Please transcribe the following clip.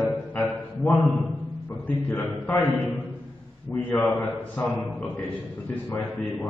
That at one particular time we are at some location. So this might be